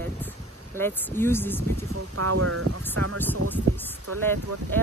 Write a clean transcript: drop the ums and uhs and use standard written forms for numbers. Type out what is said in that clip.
Let's use this beautiful power of summer solstice to let whatever